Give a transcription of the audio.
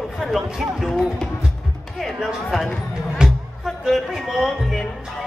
ท่านลองคิดดู เทพรังสรรค์ ถ้าเกิดไม่มองเห็น